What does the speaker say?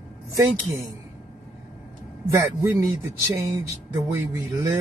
Thinking that we need to change the way we live.